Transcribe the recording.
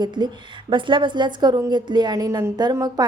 घेतली, बसल्या बसल्याच करून घेतली आणि नंतर मग.